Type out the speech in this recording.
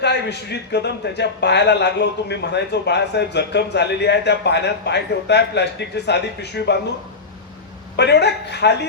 काय विश्वजित कदम त्याच्या पायाला लागलो होतो. मी म्हणायचो, बाळासाहेब, जखम झालेली आहे, त्या पाण्यात पाय ठेवताय प्लास्टिकची साधी पिशवी बांधून, पण एवढ्या खाली.